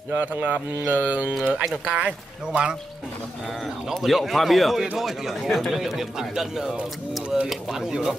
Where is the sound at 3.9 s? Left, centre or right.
Centre.